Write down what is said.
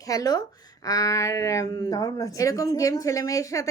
খেলো। আর দারুণ লাগছে। এরকম গেম ছেলে মেয়ের সাথে।